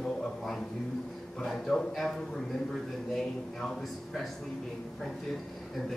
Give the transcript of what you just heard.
Of my youth, but I don't ever remember the name Elvis Presley being printed in the